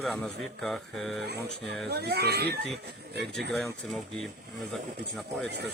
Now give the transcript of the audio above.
Na Żwirkach, łącznie z Bistro Żwirki, gdzie grający mogli zakupić napoje czy też